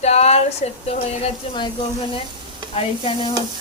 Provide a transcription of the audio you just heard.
ডাল সেদ্ধ হয়ে গেছে মাইক্রো ওভেনে। আর এখানে হচ্ছে।